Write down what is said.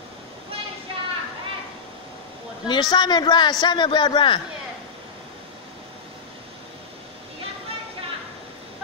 你上面转，下面不要转。